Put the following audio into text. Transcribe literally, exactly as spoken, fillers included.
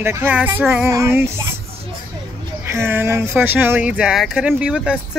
The classrooms. And unfortunately, Dad couldn't be with us today.